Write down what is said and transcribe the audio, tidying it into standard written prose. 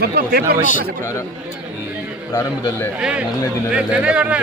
ವಿಚಾರ ಈ ಪ್ರಾರಂಭದಲ್ಲೇ ಮೊದಲನೇ ದಿನದಲ್ಲೇ ಎಲ್ಲ ಪೂಜೆ.